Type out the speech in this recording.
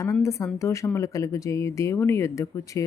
ఆనంద సంతోషములు కలుగజేయు దేవుని యొద్దకు.